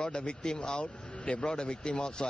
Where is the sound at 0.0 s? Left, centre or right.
Left.